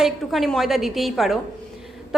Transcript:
একটুখানি ময়দা দিতেই পারো।